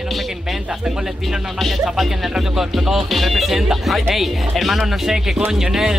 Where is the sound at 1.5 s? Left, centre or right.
Centre.